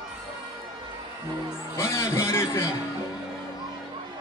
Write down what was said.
What I this here?